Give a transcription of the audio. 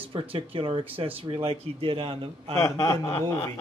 Particular accessory like he did in the movie.